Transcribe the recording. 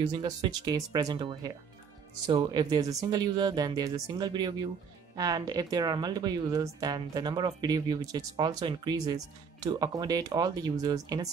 Using a switch case present over here. So if there's a single user, then there's a single VideoView, and if there are multiple users, then the number of VideoView widgets also increases to accommodate all the users in a